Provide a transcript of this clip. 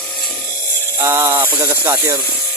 Pagagas cutter.